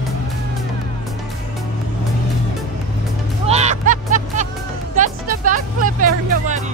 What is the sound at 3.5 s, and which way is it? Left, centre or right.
Music, centre.